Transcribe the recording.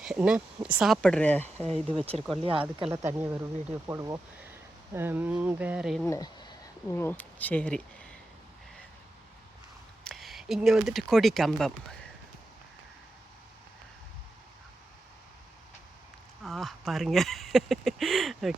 என்ன சாப்பிட்ற இது வச்சுருக்கோம் இல்லையா, அதுக்கெல்லாம் தனியாக ஒரு வீடியோ போடுவோம். வேறு என்ன? சரி, இங்கே வந்துட்டு கொடி கம்பம். பாருங்க.